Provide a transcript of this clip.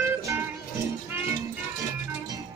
(no speech)